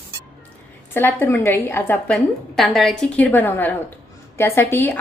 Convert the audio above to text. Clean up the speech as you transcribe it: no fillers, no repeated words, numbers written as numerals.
चला तर मंडळी, आज आपण तांदळाची खीर बनवणार आहोत. त्यासाठी